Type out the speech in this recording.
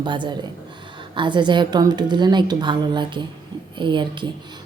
বাজারে। আচ্ছা যাই হোক, টমেটো দিলে না একটু ভালো লাগে, এই আর কি।